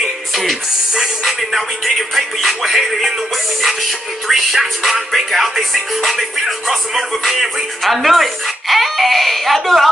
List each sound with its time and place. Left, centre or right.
0.0 s music: centre
4.3 s music: centre